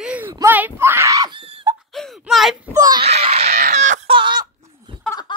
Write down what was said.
My foot! My foot!